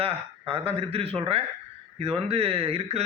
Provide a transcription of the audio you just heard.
நான் தான் திருப்பி திருப்பி சொல்கிறேன். இது வந்து இருக்கிற.